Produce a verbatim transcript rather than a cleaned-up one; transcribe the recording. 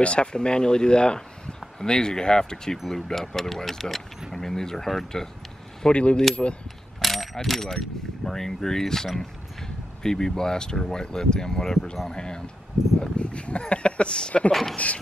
Just have to manually do that. And these you have to keep lubed up, otherwise, they'll, I mean, these are hard to... What do you lube these with? Uh, I do like marine grease and P B Blaster, white lithium, whatever's on hand. But, so.